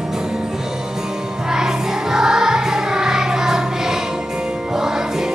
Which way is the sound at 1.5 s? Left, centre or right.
Centre.